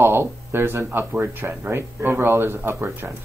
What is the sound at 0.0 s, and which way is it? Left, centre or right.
Speech, right.